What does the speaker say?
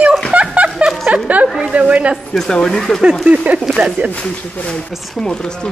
Muy de buenas. Y está bonito, toma. Gracias. Este es como otro estuche.